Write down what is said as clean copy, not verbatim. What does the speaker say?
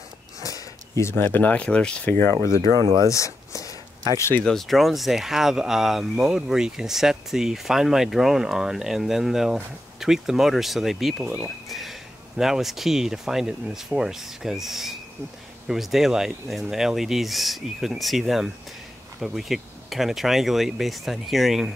Use my binoculars to figure out where the drone was. Actually, those drones, they have a mode where you can set the Find My Drone on, and then they'll tweak the motors so they beep a little. And that was key to find it in this forest, because it was daylight and the LEDs, you couldn't see them. But we could kind of triangulate based on hearing.